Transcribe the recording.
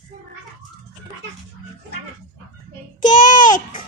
Cake.